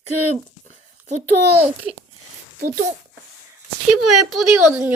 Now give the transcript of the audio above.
그 보통 피부에 뿌리거든요.